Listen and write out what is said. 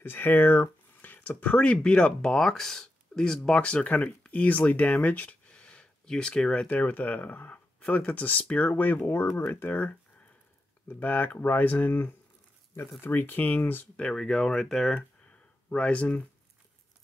His hair. It's a pretty beat up box. These boxes are kind of easily damaged. Yusuke right there with a, I feel like that's a Spirit Wave orb right there. The back, Raizen. Got the three kings. There we go, right there. Raizen.